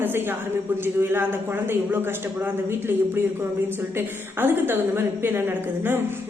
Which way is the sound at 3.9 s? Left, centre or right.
Right.